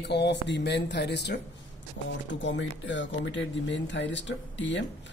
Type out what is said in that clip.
Off the main thyristor, or to commutate the main thyristor TM.